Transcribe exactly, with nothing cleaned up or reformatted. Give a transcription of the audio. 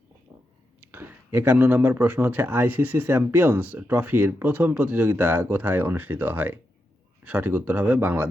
একান্ন নম্বর প্রশ্ন হচ্ছে, আইসিসি চ্যাম্পিয়ন্স ট্রফির প্রথম প্রতিযোগিতা কোথায় অনুষ্ঠিত হয়? সঠিক উত্তর হবে বাংলাদেশ।